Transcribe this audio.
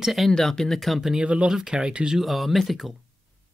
To end up in the company of a lot of characters who are mythical.